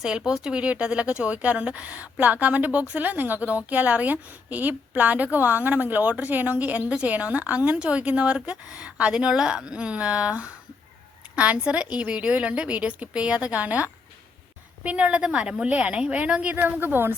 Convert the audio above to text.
Sale post video ഇട്ടതിലൊക്കെ ചോദിക്കാറുണ്ട്. Comment ബോക്സിൽ നിങ്ങൾക്ക് നോക്കിയാൽ അറിയാം, ഈ പ്ലാന്റൊക്കെ വാങ്ങണമെങ്കിൽ ഓർഡർ ചെയ്യണമെങ്കിൽ എന്ത് ചെയ്യണമെന്ന്. അങ്ങനെ ചോദിക്കുന്നവർക്ക് അതിനുള്ള ആൻസർ ഈ വീഡിയോയിലുണ്ട്. വീഡിയോ സ്കിപ്പ് ചെയ്യാതെ കാണുക. പിന്നെ ഉള്ളത് മരമുല്ലയാണേ. വേണമെങ്കിൽ ഇത് നമുക്ക്.